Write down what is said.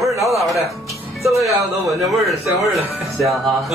味儿挠挠的，这么远我都闻着味儿香味儿了。香哈。